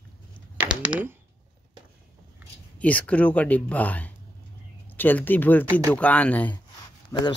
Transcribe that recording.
ये स्क्रू का डिब्बा है, चलती फिरती दुकान है, मतलब।